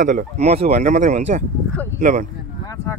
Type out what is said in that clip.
त ल म छु भनेर मात्रै भन्छ। ल भन।